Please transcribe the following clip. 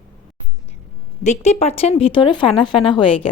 দেখতেই পাচ্ছেন ভিতরে ফেনা ফেনা হয়ে গেছে।